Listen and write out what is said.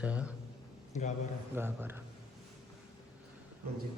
गाभारा. गाभारा. म्हणजे.